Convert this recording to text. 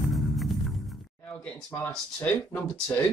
Now we're getting to my last two. Number two.